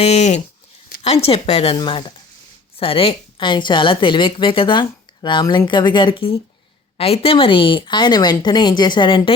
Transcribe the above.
అని చెప్పాడనమాట. సరే, ఆయన చాలా తెలివి ఎక్కువే కదా రామలింగ కవి గారికి. అయితే మరి ఆయన వెంటనే ఏం చేశాడంటే,